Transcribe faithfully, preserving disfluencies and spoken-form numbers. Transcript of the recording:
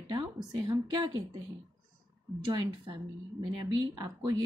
बेटा उसे हम क्या कहते हैं? Joint family. मैंने अभी आपको ये।